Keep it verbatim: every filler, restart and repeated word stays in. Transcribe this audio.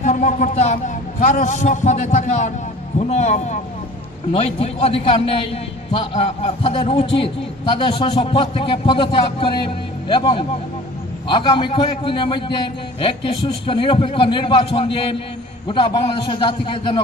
কর্মকর্তা কারো সব পদে থাকার কোনো নৈতিক অধিকার নেই। তাদের উচিত তাদের স্ব পদ থেকে পদত্যাগ করে এবং আগামী কয়েকদিনের মধ্যে একটি সুষ্ঠু নিরপেক্ষ নির্বাচন দিয়ে গোটা বাংলাদেশের জাতিকে যেন।